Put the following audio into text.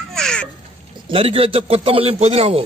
நறுக்கி வச்ச கொத்தமல்லியும் புதினாவும்.